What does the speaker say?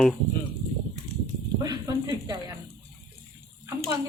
เพิ่นถึกใจอันคำก่อน